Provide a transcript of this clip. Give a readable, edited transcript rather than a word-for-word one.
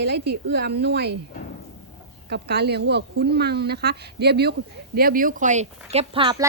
อะไรที่เอื้ออำนวย กับการเลี้ยงวัวคุ้นมังนะคะ เดี๋ยวบิวคอยเก็บภาพราย